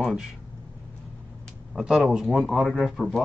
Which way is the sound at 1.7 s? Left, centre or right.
Centre.